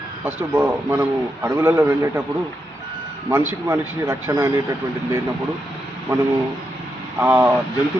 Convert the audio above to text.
First మనము అడవులలో వెళ్ళేటప్పుడు మనిషికి మనిషి రక్షణ అనేటటువంటిది లేనప్పుడు మనము ఆ జంతు.